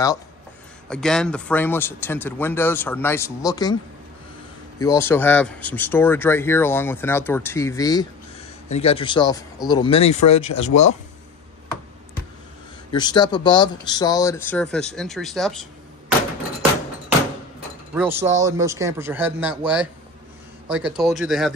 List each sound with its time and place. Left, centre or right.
0.8 s speech: centre
4.7 s speech: centre
12.9 s speech: centre
17.9 s speech: centre